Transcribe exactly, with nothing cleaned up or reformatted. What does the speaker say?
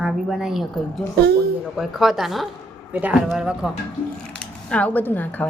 આવી બનાવી હે કંઈક જો પકોડી એ લોકોએ ખોતા ના બેટા, હરવા હરવા ખો. આવું બધું ના ખવાય.